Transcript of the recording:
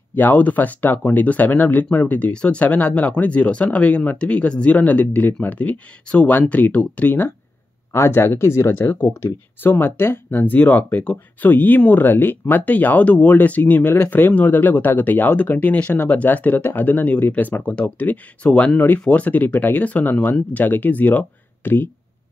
ಯಾವುದು ಫಸ್ಟ್ ಹಾಕ್ಕೊಂಡಿದ್ದು 7 ನಾವು delete ಮಾಡಿಬಿಟ್ಟಿದ್ದೀವಿ. So 7 ಆದಮೇಲೆ ಹಾಕೊಂಡಿದ್ದು 0. ಸೊ ನಾವೇನು ಮಾಡ್ತೀವಿ, ಈಗ 0ನಲ್ಲಿ ಡಿಲೀಟ್ ಮಾಡ್ತೀವಿ. ಸೊ 1 3 2 3ನ ಆ ಜಾಗಕ್ಕೆ 0 ಜಾಗಕ್ಕೆ ಹೋಗ್ತೀವಿ. ಸೊ ಮತ್ತೆ ನಾನು 0 ಹಾಕಬೇಕು. ಸೊ ಈ ಮೂರರಲ್ಲಿ ಮತ್ತೆ ಯಾವುದು ಓಲ್ಡೆಸ್ಟ್, ಈಗ ನೀವು ಮೇಲ್ಗಡೆ ಫ್ರೇಮ್ ನೋಡಿದಾಗಲೇ ಗೊತ್ತಾಗುತ್ತೆ ಯಾವುದು ಕಂಟಿನ್ಯೂಷನ್ ನಂಬರ್ ಜಾಸ್ತಿ ಇರುತ್ತೆ ಅದನ್ನು ನೀವು ರೀಪ್ಲೇಸ್ ಮಾಡ್ಕೊತಾ ಹೋಗ್ತೀವಿ. ಸೊ 1 ನೋಡಿ 4 ಸತಿ ರಿಪೀಟ್ ಆಗಿದೆ. ಸೊ ನಾನು 1 ಜಾಗಕ್ಕೆ 0 3.